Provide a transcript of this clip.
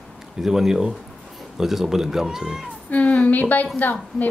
Is it 1 year old? No, just open the gums only. May bite daw. May.